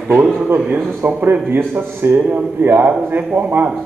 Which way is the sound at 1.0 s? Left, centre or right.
Right.